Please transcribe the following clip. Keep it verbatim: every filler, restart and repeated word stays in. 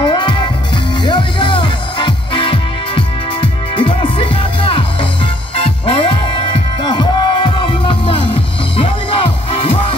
All right, here we go. We're gonna sing out now. All right, the whole of London. Here we go. One.